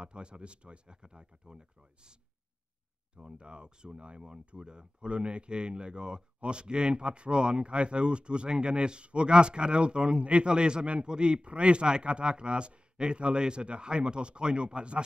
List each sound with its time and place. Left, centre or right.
0.0 s speech: right
3.2 s speech: right